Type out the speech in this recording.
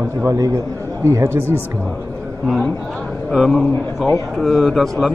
Und überlege, wie hätte sie es gemacht? Mhm. Braucht das Land